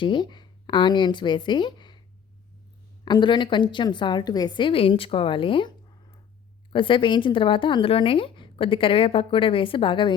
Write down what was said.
Onions వేసి అందులోనే కొంచెం సాల్ట్ వేసి వేయించుకోవాలి. కొద్దిసేపు వేయించిన తర్వాత అందులోనే కొద్ది కరివేపాకు కూడా వేసి బాగా.